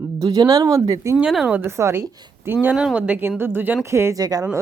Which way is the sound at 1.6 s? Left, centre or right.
Right.